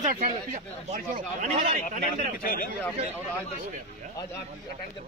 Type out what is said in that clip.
और आज आपकी अटेंड।